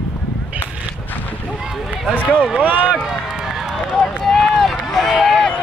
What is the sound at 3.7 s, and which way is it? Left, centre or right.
Run, centre.